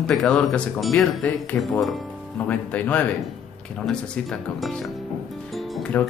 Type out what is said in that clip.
Pecador que se convierte que por 99 que no necesitan conversión. Creo